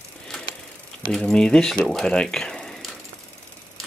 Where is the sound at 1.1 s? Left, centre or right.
Centre.